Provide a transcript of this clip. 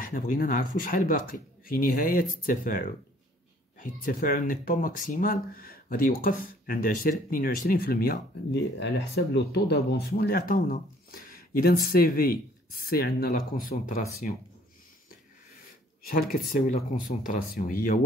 حنا بغينا نعرفو شحال باقي في نهاية التفاعل، حيت التفاعل n'est pas maximal، غادي يوقف عند 22% على حساب le taux d'avancement اللي عطاونا. إذا CV C عندنا la concentration، شحال كتساوي la concentration؟ هي.